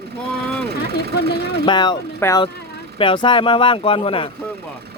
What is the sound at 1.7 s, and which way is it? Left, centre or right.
Speech, centre.